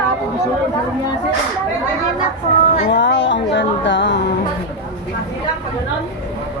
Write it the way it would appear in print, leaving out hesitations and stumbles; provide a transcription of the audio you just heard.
Wow, ang ganda.